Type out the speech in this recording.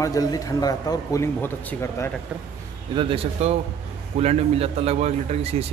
जल्दी ठंडा रहता है और कूलिंग बहुत अच्छी करता है ट्रैक्टर। इधर देख सकते हो कूलेंट भी मिल जाता है, लगभग 1 लीटर की शीशी।